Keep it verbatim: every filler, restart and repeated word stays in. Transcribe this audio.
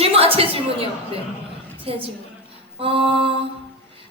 질문, 아, 제 질문이요. 네. 제 질문. 어.